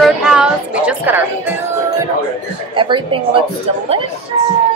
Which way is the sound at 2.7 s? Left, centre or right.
Centre.